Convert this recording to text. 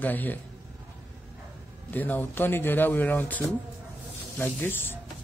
Here. Then I'll turn it the other way around too, like this.